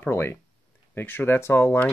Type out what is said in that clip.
Properly. Make sure that's all lined.